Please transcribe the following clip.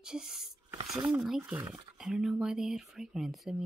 Just didn't like it. I don't know why they had fragrance. I mean,